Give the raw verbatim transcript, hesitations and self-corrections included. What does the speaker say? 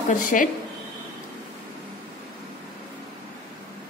Shed.